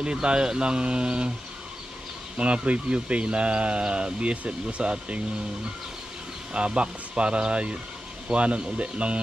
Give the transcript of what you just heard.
Ulit tayo ng mga pre-pupae na BSF do sa ating box para kuhanan uli ng